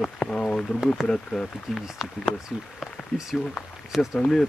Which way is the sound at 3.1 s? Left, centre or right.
Centre.